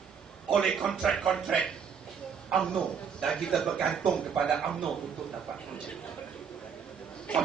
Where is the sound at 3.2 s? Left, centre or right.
Centre.